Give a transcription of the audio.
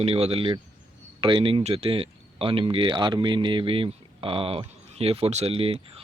ನೀವು ಅದರಲ್ಲಿ ಟ್ರೈನಿಂಗ್ ಜೊತೆ ನಿಮಗೆ ಆರ್ಮಿ, ನೇವಿ, ಏರ್ಫೋರ್ಸಲ್ಲಿ.